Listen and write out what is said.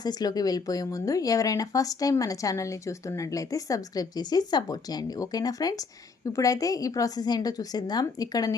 ప్రాసెస్లోకి వెళ్ళిపోయే ముందు ఎవరైనా ఫస్ట్ టైం మన ఛానల్ని చూస్తున్నట్లయితే సబ్స్క్రైబ్ చేసి సపోర్ట్ చేయండి. ఓకేనా ఫ్రెండ్స్? ఇప్పుడైతే ఈ ప్రాసెస్ ఏంటో చూసేద్దాం. ఇక్కడ.